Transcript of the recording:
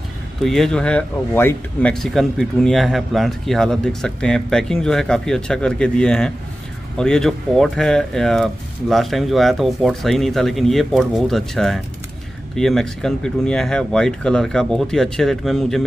तो ये जो है white Mexican petunia है, प्लांट्स की हालत देख सकते हैं। पैकिंग जो है काफ़ी अच्छा करके दिए हैं। और ये जो पॉट है, लास्ट टाइम जो आया था वो पॉट सही नहीं था, लेकिन ये पॉट बहुत अच्छा है। तो ये मैक्सिकन पिटूनिया है वाइट कलर का, बहुत ही अच्छे रेट में मुझे।